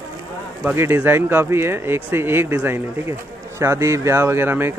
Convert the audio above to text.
बाकी डिज़ाइन काफ़ी है, एक से एक डिज़ाइन है, ठीक है। शादी ब्याह वगैरह में।